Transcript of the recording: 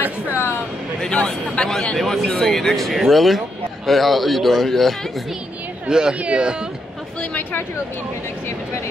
For They want to do it again next year. Really? Hey, how are you doing? Yeah. Nice seeing you. How are you? Hopefully my charger will be in here next year if it's ready.